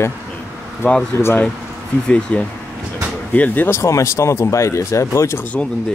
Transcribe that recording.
Watertje erbij, vivitje. Heerlijk, dit was gewoon mijn standaard ontbijt eerst, hè. Broodje gezond en dit.